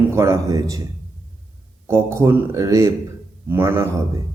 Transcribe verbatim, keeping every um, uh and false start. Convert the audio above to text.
করা হয়েছে। কখন রেপ মানা হবে?